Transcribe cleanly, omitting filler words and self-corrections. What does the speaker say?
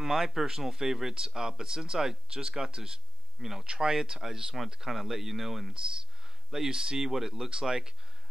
My personal favorite, but since I just got to, you know, try it, I just wanted to kind of let you know and let you see what it looks like.